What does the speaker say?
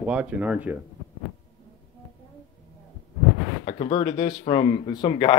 Watching, aren't you? I converted this from some guy.